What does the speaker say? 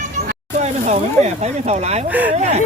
ช่วยไม่เท่าแม่ ไปไม่เท่าหลายวะแม่